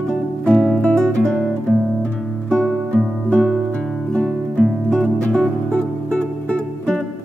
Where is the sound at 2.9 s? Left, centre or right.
Centre.